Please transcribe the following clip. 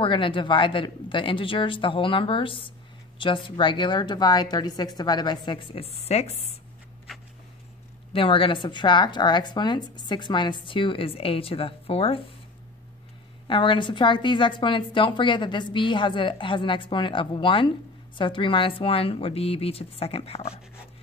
We're going to divide the integers, the whole numbers, just regular divide. 36 divided by 6 is 6. Then we're going to subtract our exponents. 6 minus 2 is a to the fourth. And we're going to subtract these exponents. Don't forget that this b has an exponent of 1. So 3 minus 1 would be b to the second power.